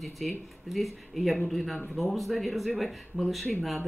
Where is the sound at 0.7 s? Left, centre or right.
Centre.